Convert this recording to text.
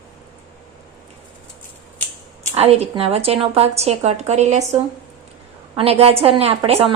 આવી રીતના વચ્ચેનો ભાગ છે કટ કરી લેશું અને ગાજરને આપણે.